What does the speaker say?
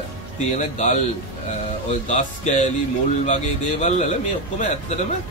තියෙන ගල්, ඔය ගස් කෑලි, මුල් වගේ දේවල් වල මේ ඔක්කොම ඇත්තටම.